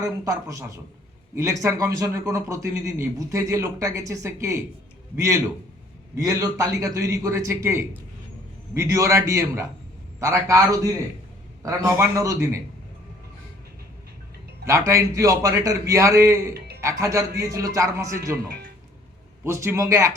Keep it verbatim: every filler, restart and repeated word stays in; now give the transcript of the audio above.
এবং তার প্রশাসন। ইলেকশন কমিশনের কোনো প্রতিনিধি নেই। বুথে যে লোকটা গেছে সে কে? বিএলও। বিএলওর তালিকা তৈরি করেছে কে? বিডিওরা, ডিএমরা। তারা কার অধীনে? তারা নবান্নর অধীনে। Data entry operator বিহারে এক হাজার দিয়েছিল চার মাসের জন্য, পশ্চিমবঙ্গে এক।